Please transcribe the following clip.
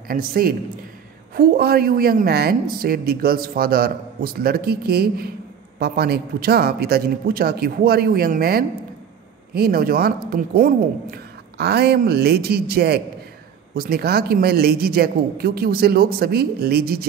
And said, "Who are you, young man?" said the girl's father. उस लड़की के पापा ने पूछा, पिताजी ने पूछा कि "Who are you, young man?" हे नौजवान, तुम कौन हो? "I am Lazy Jack." उसने कहा कि मैं लेजी जैक हूँ, क्योंकि उसे लोग सभी लेजी।